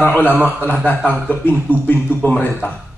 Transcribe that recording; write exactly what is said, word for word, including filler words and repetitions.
Ulama telah datang ke pintu-pintu pemerintah.